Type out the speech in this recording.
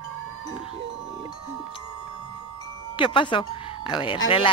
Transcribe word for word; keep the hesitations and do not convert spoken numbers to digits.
¿Qué pasó? A ver,